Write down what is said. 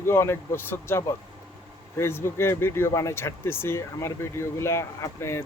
অনেক বছর যাবৎ ফেসবুকে ভিডিও বানাই ছাড়তেছি। আমার ভিডিওগুলা আপনি